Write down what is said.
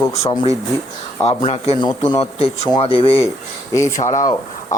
হোক সমৃদ্ধি আপনাকে নতুনত্বের ছোঁয়া দেবে। এছাড়াও।